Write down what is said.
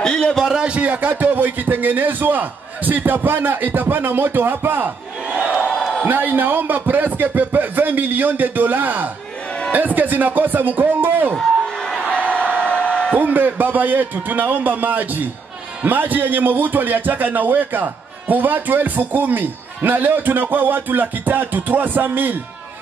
Ile barrage ya Katobo ikitengenezwa, si itapana moto hapa, na inaomba presque 20 millions de dollars. Eske zinakosa Mkongo? Kumbe baba yetu tunaomba maji, maji yenye Mobutu aliachaka naweka ku watu 10,000 na leo tunakuwa watu 300,000, 300,000.